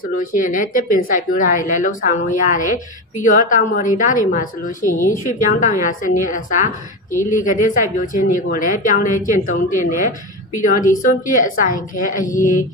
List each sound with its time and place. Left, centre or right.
0.0 s speech: left